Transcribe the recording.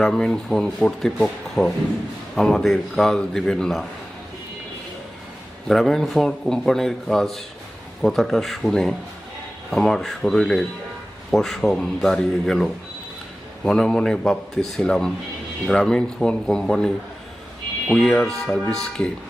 গ্রামীণফোন কর্তৃপক্ষ আমাদের কাজ দিবেন না। গ্রামীণফোন কোম্পানির কাজ কথাটা শুনে আমার শরীরের পশম দাঁড়িয়ে গেল। মনে মনে ভাবতেছিলাম, গ্রামীণফোন কোম্পানি কুরিয়ার সার্ভিসকে।